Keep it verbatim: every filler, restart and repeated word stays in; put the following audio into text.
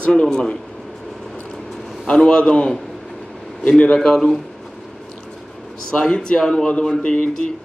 ప్రశ్నలు ఉన్నవి. అనువాదం ఎన్ని రకాలు? సాహిత్య అనువాదం అంటే ఏంటి?